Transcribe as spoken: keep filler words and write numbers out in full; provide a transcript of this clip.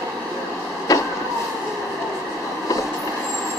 (no speech)